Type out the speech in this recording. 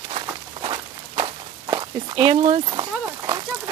It's endless.